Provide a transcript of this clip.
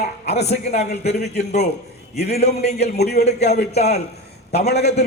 அரசுக்கு நாங்கள் தெரிவிக்கின்றோம். இதிலும் நீங்கள் முடிவெடுக்காவிட்டால் தமிழகத்தில்.